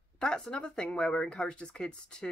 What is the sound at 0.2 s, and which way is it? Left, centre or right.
Speech, left.